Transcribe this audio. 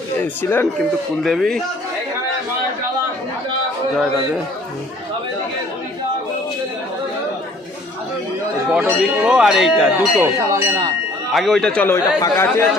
এসেছিলেন, কিন্তু কুলদেবী। জয় রাধে। বটবৃক্ষ আর এইটা দুটো। আগে ওইটা চলো, ওইটা ফাঁকা আছে।